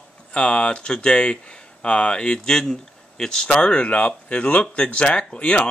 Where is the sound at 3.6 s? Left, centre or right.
Left.